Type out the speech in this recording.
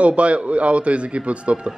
Oba avta iz ekipe odstopita.